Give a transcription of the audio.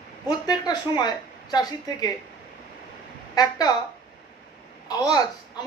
প্রত্যেকটা সময় চাষির থেকে একটা আওয়াজ।